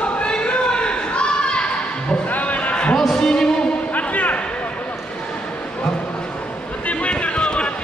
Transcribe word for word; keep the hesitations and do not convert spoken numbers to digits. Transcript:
Балл синему.